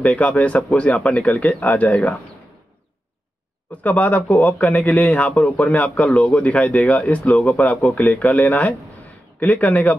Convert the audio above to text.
Backup है सब कुछ यहाँ पर निकल के आ जाएगा। उसके बाद आपको ऑफ करने के लिए यहाँ पर ऊपर में आपका लोगो दिखाई देगा, इस लोगो पर आपको क्लिक कर लेना है। क्लिक करने के